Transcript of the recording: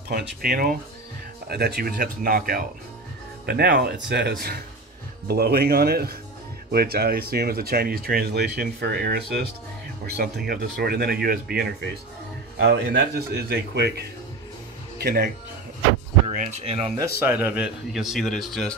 Punch panel that you would just have to knock out. But now it says blowing on it, which I assume is a Chinese translation for air assist or something of the sort, and then a USB interface. And that just is a quick connect quarter inch. And on this side of it, you can see that it's just